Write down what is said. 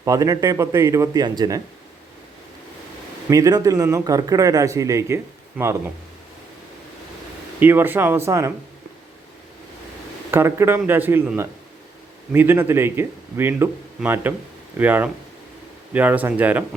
18/10/25 മിഥുനത്തിൽ നിന്നും കർക്കിടക രാശിയിലേക്ക് മാറുന്നു. ഈ വർഷം അവസാനം കർക്കിടകം രാശിയിൽ നിന്ന് മിഥുനത്തിലേക്ക് വീണ്ടും മാറ്റം വ്യാഴസഞ്ചാരം.